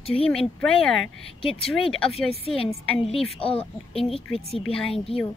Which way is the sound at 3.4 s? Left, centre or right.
Centre.